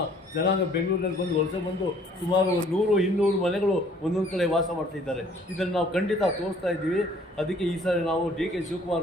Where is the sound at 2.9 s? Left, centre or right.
Centre.